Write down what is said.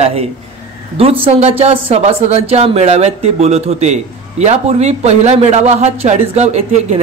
आहे. दूध संघाच्या सभासदांच्या मेळाव्यात ते बोलत होते. यापूर्वी पहिला मेळावा हा चाळीसगाव येथे घेण्यात.